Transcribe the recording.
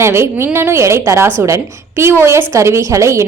எனவே மின்னணு எடை தராசுடன் POS கருவிகளை.